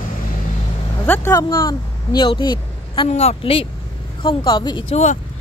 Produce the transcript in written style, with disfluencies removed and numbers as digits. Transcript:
Rất thơm ngon, nhiều thịt, ăn ngọt lịm, không có vị chua.